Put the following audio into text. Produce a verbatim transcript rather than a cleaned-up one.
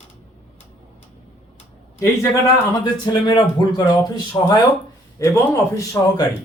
এই জায়গাটা আমাদের ছেলেমেয়েরা ভুল করে, অফিস সহায়ক এবং অফিস সহকারী।